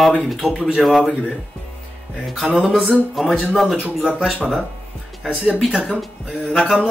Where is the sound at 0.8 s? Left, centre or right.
Centre.